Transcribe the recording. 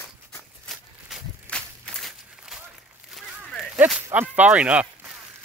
I'm far enough.